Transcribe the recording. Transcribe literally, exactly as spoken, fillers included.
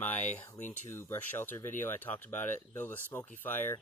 My lean-to brush shelter video, I talked about it. Build a smoky fire.